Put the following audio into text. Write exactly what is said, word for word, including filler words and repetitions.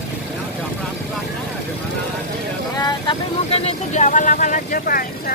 Ya udah peraturannya, gimana lagi ya. Ya, tapi mungkin itu di awal-awal aja, Pak. Insya.